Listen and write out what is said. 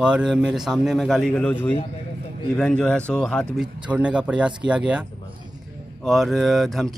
और मेरे सामने में गाली गलौज हुई, इवन जो है सो हाथ भी छोड़ने का प्रयास किया गया और धमकी।